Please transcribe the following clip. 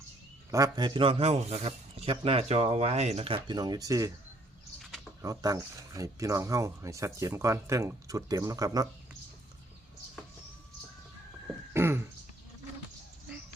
รับให้พี่น้องเฮ้านะครับ แคปหน้าจอเอาไว้นะครับ พี่น้อง FC เอาตั้งให้พี่น้องเฮ้าให้ชัดเจนก่อนเรื่องชุดเต็มนะครับเนาะ